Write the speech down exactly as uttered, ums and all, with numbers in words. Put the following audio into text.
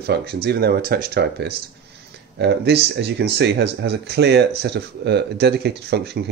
Functions, even though I'm a touch typist. Uh, this, as you can see, has, has a clear set of uh, dedicated function.